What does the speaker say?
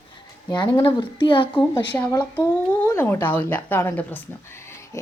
ഞാനിങ്ങനെ വൃത്തിയാക്കും, പക്ഷെ അവളെപ്പോലെ അങ്ങോട്ടാവില്ല. അതാണ് എന്റെ പ്രശ്നം.